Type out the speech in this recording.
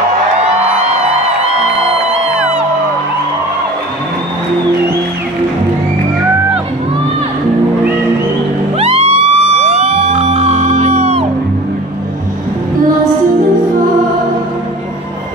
Lost in the fog.